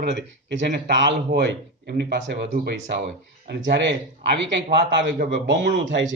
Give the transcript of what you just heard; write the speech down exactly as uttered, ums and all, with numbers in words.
નથી કે જેને ટાલ હોય એમની પાસે વધુ પૈસા હોય. અને જ્યારે આવી કંઈક વાત આવે કે બમણું થાય છે.